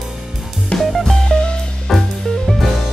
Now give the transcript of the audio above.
(no speech)